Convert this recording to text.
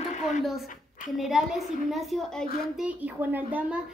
Con los generales Ignacio Allende y Juan Aldama.